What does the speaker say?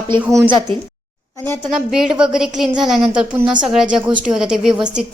आपले होऊन जातील. आणि आता ना बेड वगैरे क्लीन झाल्यानंतर पुन्हा सगळ्या ज्या गोष्टी होत्या ते व्यवस्थित.